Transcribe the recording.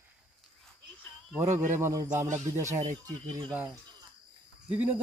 বড় ঘরে মানুষ বা আমরা বিদেশে আর কি করি বা বিভিন্ন।